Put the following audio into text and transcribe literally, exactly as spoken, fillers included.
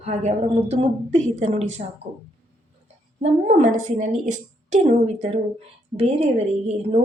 ಹಾಗೆ ಅವರ ಮುದ್ದು ಮುದ್ದು ಹಿತನುಡಿ ಸಾಕು. ನಮ್ಮ ಮನಸ್ಸಿನಲ್ಲಿ ಎಷ್ಟೇ ನೋವಿದ್ದರೂ ಬೇರೆಯವರಿಗೆ.